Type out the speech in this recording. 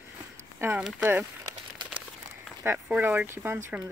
That $4 coupon's from